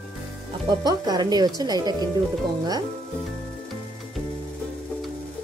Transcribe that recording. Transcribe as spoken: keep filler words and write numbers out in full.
அப்பப்போ கரண்டியை வச்சு லைட்டாக கிண்டி விட்டுக்கோங்க.